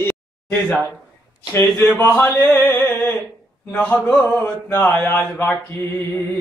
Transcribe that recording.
যায় সেই যে বহালে নগদ নাই আজ বাকি।